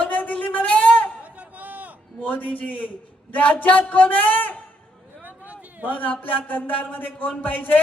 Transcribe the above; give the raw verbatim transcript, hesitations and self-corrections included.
कोण आहे दिल्लीमध्ये? मोदीजी. राज्यात कोण आहे? मग आपल्या कंधारमध्ये कोण पाहिजे?